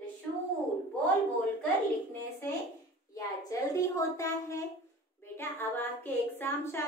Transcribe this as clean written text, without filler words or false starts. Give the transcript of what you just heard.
त्रिशूल। बोल बोल कर लिखने से या जल्दी होता है। बेटा अब आपके एग्जाम।